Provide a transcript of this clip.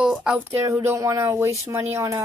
Out there who don't want to waste money on a